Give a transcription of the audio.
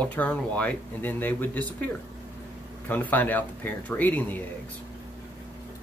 Turn white, and then they would disappear. Come to find out, the parents were eating the eggs.